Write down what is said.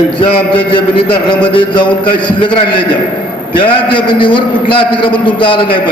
त्यांच्या आमच्या जमिनी धरणामध्ये जाऊन काय शिल्लक राहिले त्या त्या जमिनीवर कुठलं अतिक्रमण तुमचं आलं नाही पाहिजे.